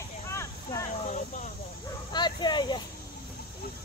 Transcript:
I tell you.